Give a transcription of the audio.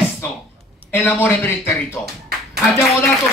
Questo è l'amore per il territorio. Abbiamo dato